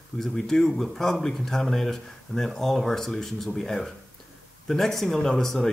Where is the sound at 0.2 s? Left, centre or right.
Centre.